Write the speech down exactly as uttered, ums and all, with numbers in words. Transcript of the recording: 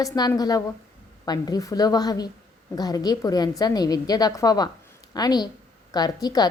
स्नान घालावं, पांढरी फुलं वाहावी, घारगे पुऱ्यांचा नैवेद्य दाखवावा आणि कार्तिकात.